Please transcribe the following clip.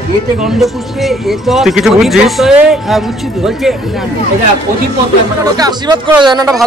এতে গন্ধ পুষ্পে তুই কিছু বুঝছিস? হ্যাঁ বুঝছি তো। বলছে এটা অধিপতি মানে আশীর্বাদ করা যায় না, ভালো।